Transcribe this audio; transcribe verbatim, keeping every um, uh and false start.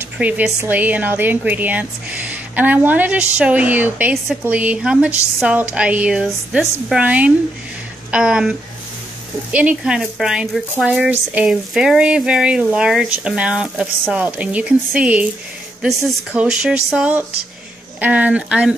Previously and all the ingredients, and I wanted to show you basically how much salt I use. This brine, um, any kind of brine, requires a very, very large amount of salt, and you can see this is kosher salt, and I'm